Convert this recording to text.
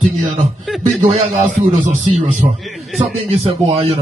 Thing, you know. Bingy, why you got studio so serious for? So Bingy said, boy, you know.